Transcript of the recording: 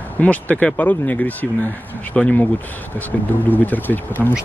Ну, может, такая порода не агрессивная, что они могут, так сказать, друг друга терпеть, потому что